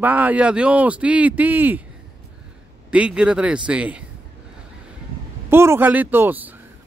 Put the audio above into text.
Vaya Dios, ti. Tigre 13. Puro jalitos.